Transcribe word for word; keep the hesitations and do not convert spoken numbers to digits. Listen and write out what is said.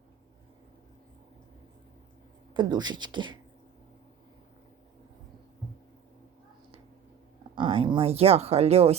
Подушечки. Ай, моя халёся.